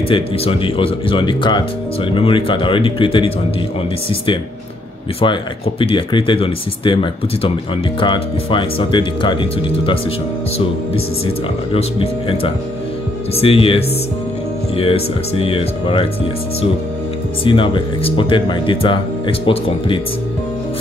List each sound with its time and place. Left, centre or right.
0.1 s speech: centre
5.2 s speech: centre
11.7 s speech: left
17.5 s speech: centre